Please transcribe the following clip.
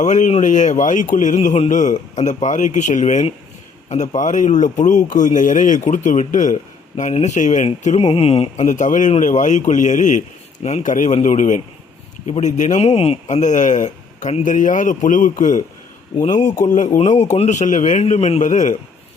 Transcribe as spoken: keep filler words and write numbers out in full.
தவளையினுடைய வாய்க்குள் இருந்து கொண்டு அந்த பாறைக்கு செல்வேன். அந்த பாறையில் உள்ள புழுவுக்கு இந்த இரையை கொடுத்து விட்டு நான் என்ன செய்வேன்? திரும்பவும் அந்த தவளையினுடைய வாயுக்குள் ஏறி நான் கரை வந்து விடுவேன். இப்படி தினமும் அந்த கண் தெரியாத புழுவுக்கு உணவு கொள்ள உணவு கொண்டு செல்ல வேண்டும் என்பது.